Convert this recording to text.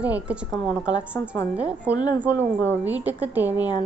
எக்கச்சக்கமான கலெக்ஷன்ஸ் வந்து full and full உங்கள் வீட்டுக்கு தேவையான.